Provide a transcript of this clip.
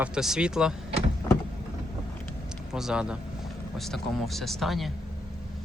Автосвітло позаду. Ось в такому все стані.